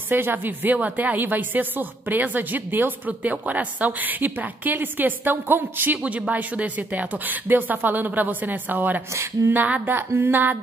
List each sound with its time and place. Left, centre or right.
0.1 s speech: right
9.1 s speech: right
9.5 s speech: right